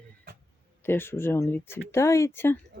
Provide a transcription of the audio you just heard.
Теж вже он відцвітається.